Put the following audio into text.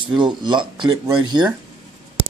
Little lock clip right here.